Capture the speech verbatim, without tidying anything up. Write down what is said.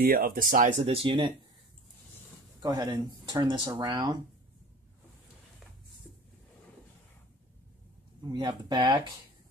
Of the size of this unit. Go ahead and turn this around. We have the back.